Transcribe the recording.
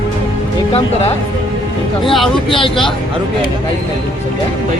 एक काम करा. मी आरोपी आहे का? आरोपी आहे का? काहीच नाही तुम्ही सध्या.